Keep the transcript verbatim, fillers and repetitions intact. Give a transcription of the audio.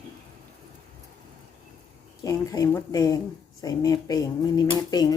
แกงไข่มดแดงใส่แม่เป่งมื้อนี้แม่เป่ง